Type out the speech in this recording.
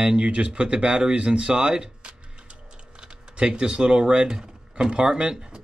And you just put the batteries inside. Take this little red compartment.